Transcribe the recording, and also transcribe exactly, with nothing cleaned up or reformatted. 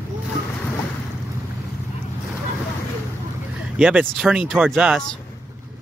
Yep, it's turning towards us.